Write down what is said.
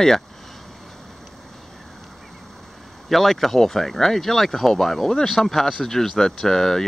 Yeah. You like the whole thing, right? You like the whole Bible. Well, there's some passages that, you